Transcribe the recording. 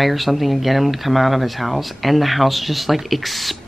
Or something and get him to come out of his house, and the house just like exploded.